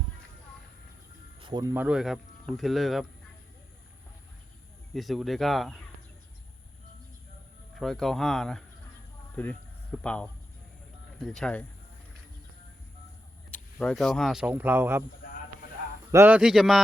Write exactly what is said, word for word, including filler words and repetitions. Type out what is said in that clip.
ฝนมาด้วยครับ ดูเทรลเลอร์ครับ อีซูซุเดก้า ร้อยเก้าห้านะ ตัวนี้หรือเปล่า ไม่ใช่ ร้อยเก้าห้าสองเพลาครับ แล้วแล้วที่จะมา